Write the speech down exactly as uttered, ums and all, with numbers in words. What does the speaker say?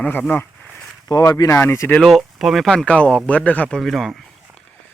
เนาะครับเนาะ เพราะว่าปีหน้านี่สิได้โละพ่อแม่พันธุ์เก่าออกเบิดเด้อครับพ่อพี่น้อง